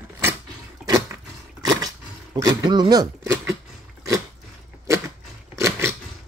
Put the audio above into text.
이렇게 누르면.